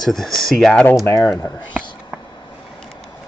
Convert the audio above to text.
To the Seattle Mariners.